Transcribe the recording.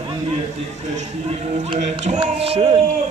40. Spielminute. Tor! Schön.